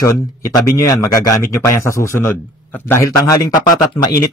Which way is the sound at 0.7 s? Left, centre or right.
Centre.